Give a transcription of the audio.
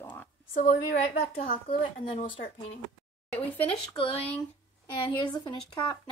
So we'll be right back to hot glue it, and then we'll start painting. We finished gluing, and here's the finished cap.